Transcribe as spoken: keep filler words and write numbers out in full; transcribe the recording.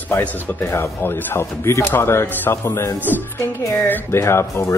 Spices, but they have all these health and beauty products, supplements, skincare. They have over